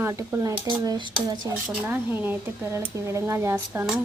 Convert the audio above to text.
అటుకులను అయితే వేస్ట్గా చేయకుండా నేనైతే పిల్లలకి ఈ విధంగా చేస్తాను.